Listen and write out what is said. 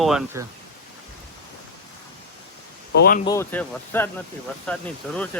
પવન છે, પવન બહુ છે, વરસાદ નથી, વરસાદની જરૂર છે.